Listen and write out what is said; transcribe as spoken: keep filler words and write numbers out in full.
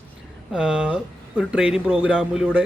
ആ, ഒരു ട്രെയിനിങ് പ്രോഗ്രാമിലൂടെ.